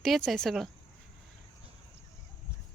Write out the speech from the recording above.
तेच आहे सगळं.